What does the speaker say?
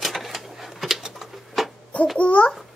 ここは？